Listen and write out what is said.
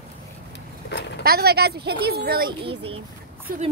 By the way, guys, we hit these really easy.